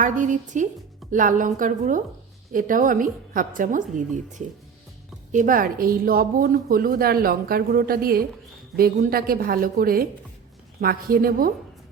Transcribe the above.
আর দিয়ে দিচ্ছি লাল লঙ্কার গুঁড়ো, এটাও আমি হাফ চামচ দিয়ে দিচ্ছি। এবার এই লবণ, হলুদ আর লঙ্কার গুঁড়োটা দিয়ে বেগুনটাকে ভালো করে মাখিয়ে নেব।